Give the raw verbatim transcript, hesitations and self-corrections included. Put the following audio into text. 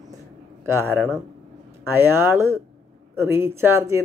കാരണം അയാൾ റീചാർജ് ചെയ്ത.